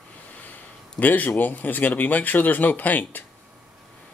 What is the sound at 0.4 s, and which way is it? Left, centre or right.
A man's voice, left.